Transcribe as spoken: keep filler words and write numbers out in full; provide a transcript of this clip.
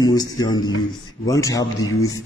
Mostly on the youth. We want to help the youth.